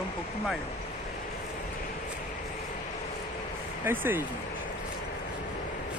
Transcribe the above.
Um pouco maior. É isso aí, gente.